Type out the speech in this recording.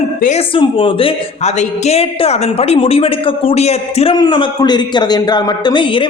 பேசும்போது அதை கேட்டு அதன்படி முடிவெடுக்கக்கூடிய திறம் நமக்குள் இருக்கிறது என்றால் மட்டுமே.